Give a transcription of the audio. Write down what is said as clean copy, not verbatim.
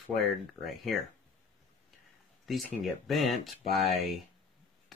Flared right here. These can get bent by